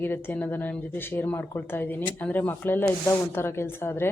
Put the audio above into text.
ಇರುತ್ತೆ ಅನ್ನೋದನ್ನು ನಿಮ್ಮ ಜೊತೆ ಶೇರ್ ಮಾಡ್ಕೊಳ್ತಾ ಇದ್ದೀನಿ. ಅಂದರೆ ಮಕ್ಕಳೆಲ್ಲ ಇದ್ದಾಗ ಒಂಥರ ಕೆಲಸ ಆದರೆ.